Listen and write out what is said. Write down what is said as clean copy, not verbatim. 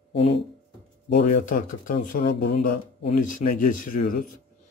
Onu boruya taktıktan sonra bunu da onun içine geçiriyoruz.